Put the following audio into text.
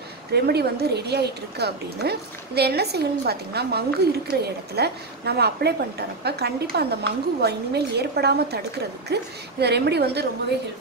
Remedy வந்து ready ஆகிட்டு இருக்கு அப்படின்னு. இதை என்ன செய்யணும்னு பார்த்தீங்கன்னா, மங்கு இருக்கிற இடத்துல நம்ம அப்ளை பண்ணிட்டு வரப்ப கண்டிப்பாக அந்த மங்கு இனிமேல் ஏற்படாமல் தடுக்கிறதுக்கு இந்த ரெமெடி வந்து ரொம்பவே ஹெல்ப்.